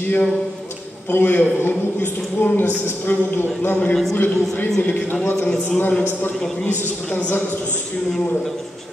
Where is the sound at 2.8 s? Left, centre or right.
Left.